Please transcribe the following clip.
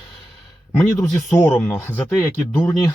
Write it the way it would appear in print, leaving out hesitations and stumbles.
Мені, друзі, соромно за те, які дурні.